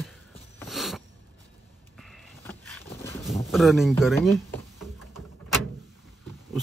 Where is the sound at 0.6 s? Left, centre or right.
Centre.